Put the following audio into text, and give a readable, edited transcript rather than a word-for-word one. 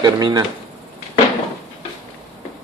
Termina.